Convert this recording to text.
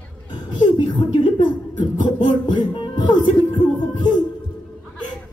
พี่มีคนอยู่หรือเปล่า กลับเข้าบ้านไป พ่อจะเป็นครูของพี่